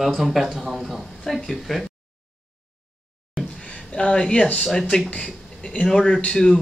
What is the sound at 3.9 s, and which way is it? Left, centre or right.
Speech, centre.